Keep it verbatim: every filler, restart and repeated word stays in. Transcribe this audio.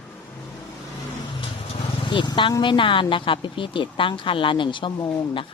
ติดตั้งไม่นานนะคะ พี่ๆติดตั้งคันละหนึ่งชั่วโมงนะคะ